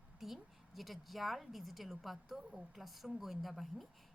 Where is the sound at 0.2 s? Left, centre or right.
Centre.